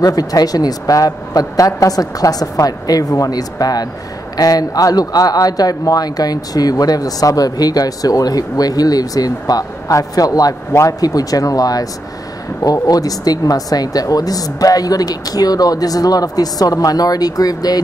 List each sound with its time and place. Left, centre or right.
0.0 s speech: left